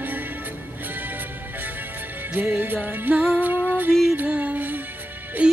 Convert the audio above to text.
Llega Navidad.